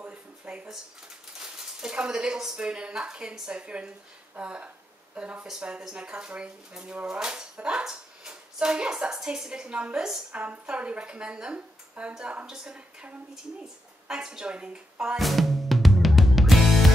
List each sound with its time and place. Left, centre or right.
0.0 s a sound: centre
1.4 s speech: centre
15.1 s music: centre